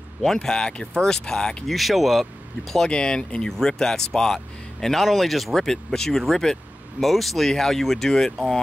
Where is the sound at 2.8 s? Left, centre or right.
Centre.